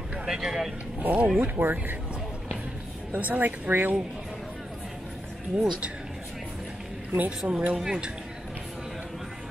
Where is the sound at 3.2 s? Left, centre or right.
Right.